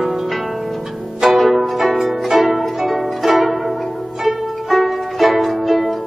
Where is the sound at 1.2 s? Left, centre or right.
Centre.